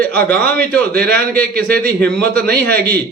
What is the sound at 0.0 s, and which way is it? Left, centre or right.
A man's voice, centre.